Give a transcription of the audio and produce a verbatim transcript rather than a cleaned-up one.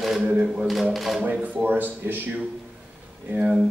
Say that it was a, a Wake Forest issue, and.